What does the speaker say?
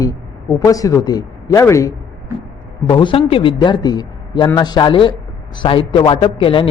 उपस्थित होते. यावेळी बहुसंख्य विद्यार्थी यांना शालेय साहित्य वाटप केल्याने.